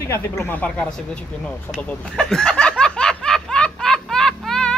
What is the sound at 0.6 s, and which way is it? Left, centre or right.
Speech, centre.